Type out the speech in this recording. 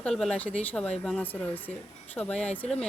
সকালবেলা এসে দিই সবাই ভাঙাচোরা হয়েছে, সবাই আইছিল।